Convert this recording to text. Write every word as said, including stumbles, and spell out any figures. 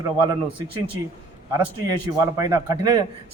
వాళ్ళను శిక్షించి, అరెస్టు చేసి, వాళ్ళపైన కఠిన.